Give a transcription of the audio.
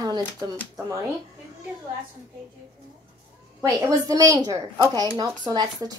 Counted the money. You can get the last one page if you want. Wait, it was the manger. Okay, nope, so that's the